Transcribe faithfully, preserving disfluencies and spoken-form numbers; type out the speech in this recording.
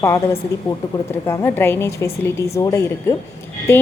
பாதை வசதி போட்டு கொடுத்துருக்காங்க. ட்ரைனேஜ் ஃபெசிலிட்டிஸோடு இருக்குது.